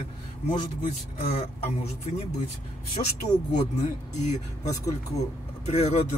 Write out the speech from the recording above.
Может быть, а может и не быть. Все что угодно. И поскольку природа